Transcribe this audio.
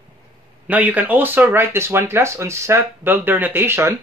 Now you can also write this one, class, on set builder notation.